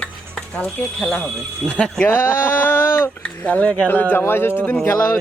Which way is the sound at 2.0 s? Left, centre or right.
Left.